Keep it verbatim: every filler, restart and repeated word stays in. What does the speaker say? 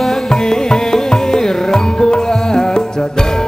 Wengi rembulan.